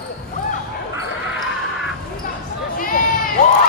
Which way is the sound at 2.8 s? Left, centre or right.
Left.